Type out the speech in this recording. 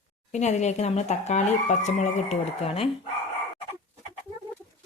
പിന്നെ അതിലേക്ക് നമ്മൾ തക്കാളി, പച്ചമുളക് ഇട്ട് കൊടുക്കുകയാണ്.